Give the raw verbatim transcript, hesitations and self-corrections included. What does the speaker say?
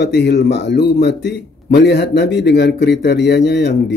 Ma'lumati, melihat Nabi dengan kriterianya yang